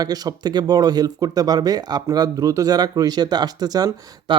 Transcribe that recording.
সব থেকে বড় হেল্প করতে পারবে। আপনারা দ্রুত যারা ক্রোয়েশিয়াতে আসতে চান, তারা।